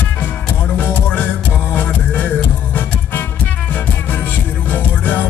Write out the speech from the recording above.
पाणवोडे पाडेला आमी शिरवड्या.